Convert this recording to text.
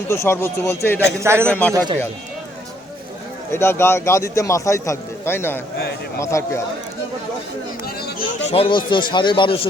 তো সর্বোচ্চ বলছে। এটা কিন্তু একবার মাথার পেঁয়াজ, এটা গা দিতে মাথায় থাকবে, তাই না? মাথার পেঁয়াজ সর্বোচ্চ 1250।